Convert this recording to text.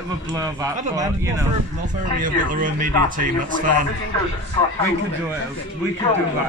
Of a blur that, I don't mind. You know. North Area have got their own media team, that's fine. We could do it. We could do that.